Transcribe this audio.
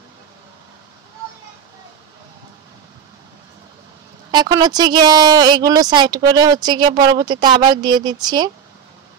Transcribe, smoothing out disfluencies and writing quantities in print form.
এখন হচ্ছে গিয়ে এগুলো সাইড করে হচ্ছে গিয়ে পরবর্তীতে আবার দিয়ে দিচ্ছি।